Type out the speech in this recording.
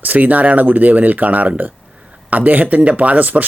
ശ്രീനാരായണ ഗുരുദേവനിൽ കാണാറുണ്ട്. അദ്ദേഹത്തിന്റെ പാദസ്പർശം.